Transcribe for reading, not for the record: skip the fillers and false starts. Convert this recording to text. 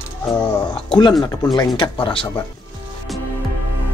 Coolant ataupun lengket para sahabat.